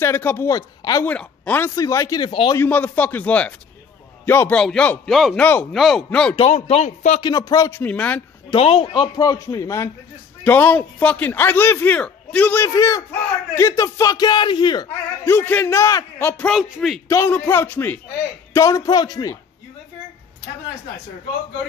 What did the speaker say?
Said a couple words. I would honestly like it if all you motherfuckers left. Yo, bro, yo, no, don't fucking approach me, man. Don't approach me, man. Don't fucking, I live here. Do you live here? Get the fuck out of here. You cannot approach me. Don't approach me. Don't approach me. You live here? Have a nice night, sir. Go to